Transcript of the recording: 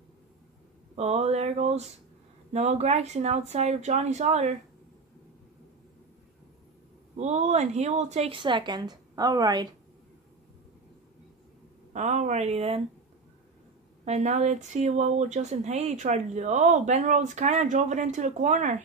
Oh, there goes Noah Gragson outside of Johnny Sauter. Ooh, and he will take second. Alright. Alrighty then. And now let's see what will Justin Haley try to do. Oh, Ben Rhodes kind of drove it into the corner.